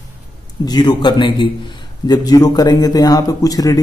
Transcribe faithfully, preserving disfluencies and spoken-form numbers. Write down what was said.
Zero करने की। जब जीरो करेंगे तो यहाँ पे कुछ रीडिंग।